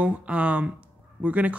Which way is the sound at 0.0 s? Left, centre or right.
Centre.